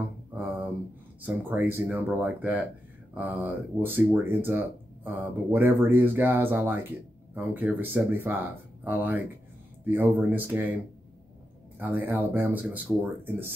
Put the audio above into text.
Some crazy number like that. We'll see where it ends up. But whatever it is, guys, I like it. I don't care if it's 75. I like the over in this game. I think Alabama's going to score in the